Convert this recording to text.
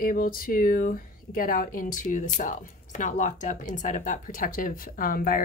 Able to get out into the cell. It's not locked up inside of that protective virus.